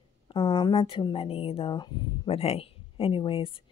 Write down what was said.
Not too many though, but hey, anyways.